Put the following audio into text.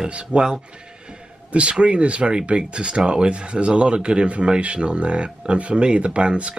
Well, the screen is very big to start with. There's a lot of good information on there, and for me the